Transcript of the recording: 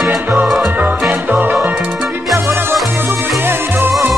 Lloviendo, lloviendo, y mi amor por ti sufriendo.